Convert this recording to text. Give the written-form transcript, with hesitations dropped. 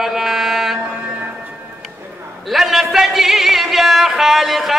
لنستجيب يا خالق.